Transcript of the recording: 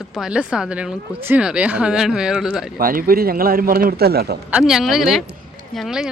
പല സാധനങ്ങളും കൊച്ചിനറിയാം, അതാണ് വേറൊരു കാര്യം. പാനിപ്പൂരി ഞങ്ങളാരും പറഞ്ഞു കൊടുത്തല്ല കേട്ടോ. അത് ഞങ്ങളിങ്ങനെ.